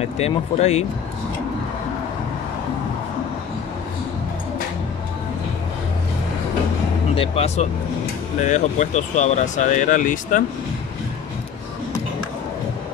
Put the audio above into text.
Metemos por ahí. De paso le dejo puesto su abrazadera lista.